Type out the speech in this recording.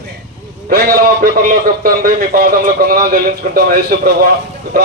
ప్రేమగల మా పేపర్లో తండ్రి, మీ పాదంలో కొందనాలు చెల్లించుకుంటాం యేసు ప్రభు.